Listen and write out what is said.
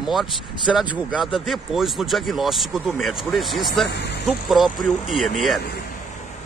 Morte será divulgada depois no diagnóstico do médico legista do próprio IML.